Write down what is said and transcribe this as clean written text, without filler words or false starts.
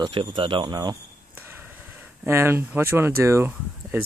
Those people that don't know. And what you want to do is